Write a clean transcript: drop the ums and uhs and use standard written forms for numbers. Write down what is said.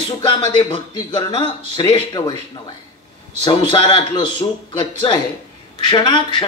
सुखामध्ये भक्ती करणं श्रेष्ठ वैष्णव आहे. संसारातलं सुख कच्चं आहे, क्षणाक्षण.